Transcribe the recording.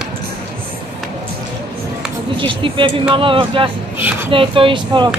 A ti ćeš ti bebi malo objasniti da je to ispalo.